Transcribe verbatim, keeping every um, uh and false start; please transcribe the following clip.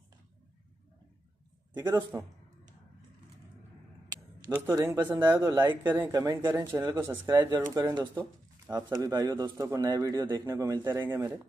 ठीक है दोस्तों। दोस्तों रिंग पसंद आया तो लाइक करें, कमेंट करें, चैनल को सब्सक्राइब जरूर करें दोस्तों। आप सभी भाइयों दोस्तों को नए वीडियो देखने को मिलते रहेंगे मेरे।